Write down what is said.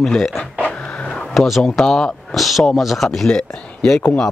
Hileh, tua zawngta 10 a 100 hileh, hiai kong a.